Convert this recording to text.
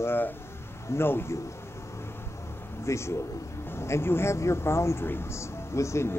know you visually. And you have your boundaries within.